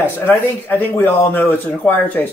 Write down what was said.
Yes, and I think we all know it's an acquired taste.